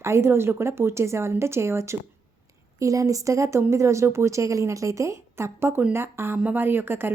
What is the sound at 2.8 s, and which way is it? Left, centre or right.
Speech, right.